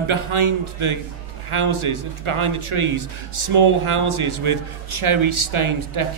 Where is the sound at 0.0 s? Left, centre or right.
Right.